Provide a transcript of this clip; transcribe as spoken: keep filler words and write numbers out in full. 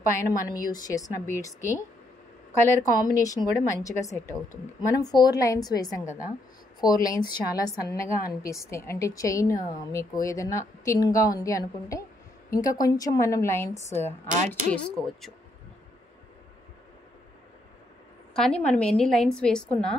పైన మనం యూస్ చేసిన బీడ్స్కి కలర్ కాంబినేషన్ కూడా మంచిగా సెట్ అవుతుంది. మనం ఫోర్ లైన్స్ వేసాం కదా, ఫోర్ లైన్స్ చాలా సన్నగా అనిపిస్తే, అంటే చైన్ మీకు ఏదైనా థిన్గా ఉంది అనుకుంటే ఇంకా కొంచెం మనం లైన్స్ యాడ్ చేసుకోవచ్చు. కానీ మనం ఎన్ని లైన్స్ వేసుకున్నా.